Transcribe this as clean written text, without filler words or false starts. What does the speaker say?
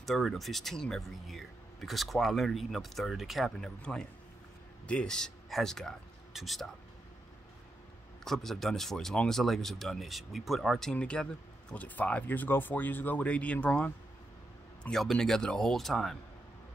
Third of his team every year because Kawhi Leonard eating up a third of the cap and never playing. This has got to stop. Clippers have done this for as long as the Lakers have done this. We put our team together, was it 5 years ago, 4 years ago with AD and Bron? Y'all been together the whole time.